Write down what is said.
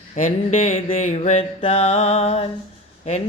എന്റെ ദൈവത്താൽ.